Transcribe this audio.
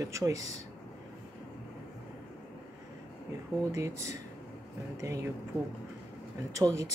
Your choice. You hold it and then you pull and tug it.